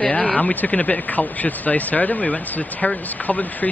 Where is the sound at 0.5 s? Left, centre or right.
Left.